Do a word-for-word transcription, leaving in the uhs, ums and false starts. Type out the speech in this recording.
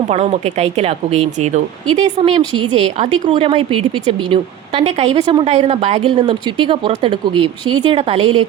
പണവുമൊക്കെ കൈക്കലാക്കുകയും ചെയ്തു. ഇതേസമയം ഷീജയെ അതിക്രൂരമായി പീഡിപ്പിച്ച ബിനു തന്റെ കൈവശമുണ്ടായിരുന്ന ബാഗിൽ നിന്നും ചുറ്റിക പുറത്തെടുക്കുകയും ഷീജയുടെ തലയിലേക്ക്.